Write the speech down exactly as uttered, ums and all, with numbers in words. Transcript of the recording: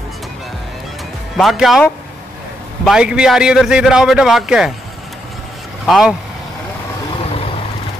भाग के आओ, बाइक भी आ रही है उधर से, इधर आओ बेटा, भाग के आओ।